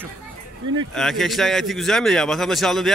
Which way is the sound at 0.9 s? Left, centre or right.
Centre.